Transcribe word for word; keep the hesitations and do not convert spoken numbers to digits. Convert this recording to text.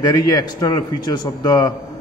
There is a external features of the.